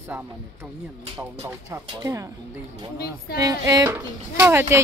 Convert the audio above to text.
Sao mà trong nhiên tàu tàu chắc khỏi cùng đi lúa nó. Em phao hai.